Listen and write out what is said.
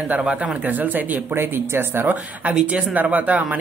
తర్వాత మనకి రిజల్ట్స్ అయితే ఎప్పుడైతే ఇచ్చేస్తారో అవి ఇచ్చేసిన తర్వాత.